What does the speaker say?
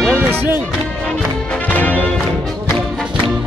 Neredesin?